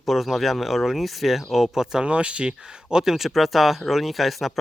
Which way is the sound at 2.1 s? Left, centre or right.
Right.